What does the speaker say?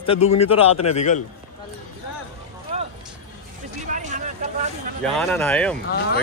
तो दुगनी तो रात ने दी कल। यहाँ ना नहाए हम।